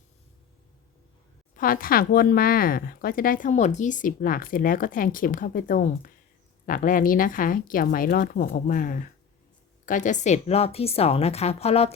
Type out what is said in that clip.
พอถักวนมาก็จะได้ทั้งหมด 20 หลักเสร็จแล้วก็แทงเข็มเข้าไปตรง หลักแรกนี้นะคะ เกี่ยวไหมลอดห่วงออกมา ก็จะเสร็จรอบที่2นะคะพอรอบ